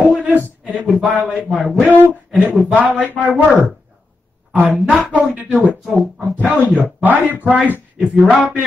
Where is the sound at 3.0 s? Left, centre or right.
Right.